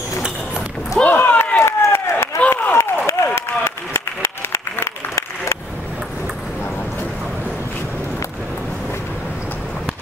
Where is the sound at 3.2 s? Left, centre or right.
Left.